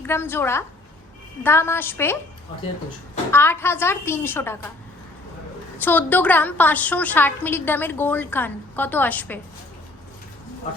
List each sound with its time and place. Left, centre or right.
0.0 s a woman's voice: centre
3.3 s a woman's voice: centre
5.8 s a woman's voice: centre